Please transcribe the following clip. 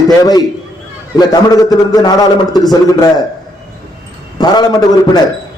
தேவை இல்ல. தமிழகத்திலிருந்து நாடாளுமன்றத்துக்கு செல்கின்ற பாராளுமன்ற உறுப்பினர்.